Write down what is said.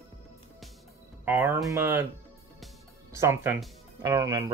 Arma something. I don't remember.